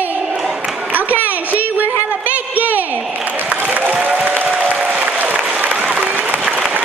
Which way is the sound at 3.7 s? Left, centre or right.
Right.